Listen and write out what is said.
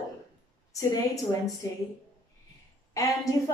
Today it's Wednesday, and you.